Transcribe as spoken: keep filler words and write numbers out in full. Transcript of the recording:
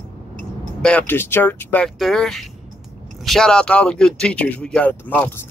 Baptist Church back there. Shout out to all the good teachers we got at the Malta.